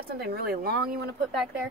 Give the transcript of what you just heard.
Something really long you want to put back there.